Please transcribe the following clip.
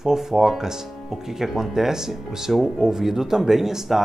Fofocas. O que que acontece? O seu ouvido também está